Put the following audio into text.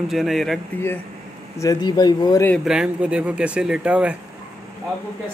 जो है ना ये रख दी है। जैदी भाई वो रहे, इब्राहिम को देखो कैसे लेटा हुआ है। आपको कैसे।